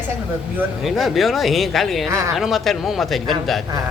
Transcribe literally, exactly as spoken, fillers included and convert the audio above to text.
એનો બે નો હી ખાલી હા. આનો માથે ને મોં માથે જ ગંદા. હા.